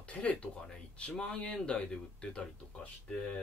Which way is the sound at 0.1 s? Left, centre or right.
Left.